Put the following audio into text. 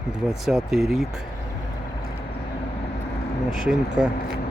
20 рік. Машинка.